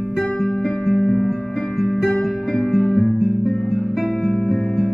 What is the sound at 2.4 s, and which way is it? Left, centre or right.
Music, centre.